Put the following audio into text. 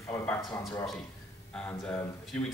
I went back to Lanzarote, and a few weeks